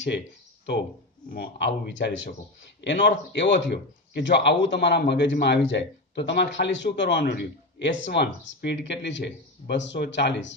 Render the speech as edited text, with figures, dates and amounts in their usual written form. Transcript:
છે, તો આવું વિચારી શકો. એનો અર્થ એવો થયો કે જો આવું તમારા મગજમાં આવી જાય તો તમારે ખાલી શું કરવાનું રહ્યું? S1 speed કેટલી છે? 240.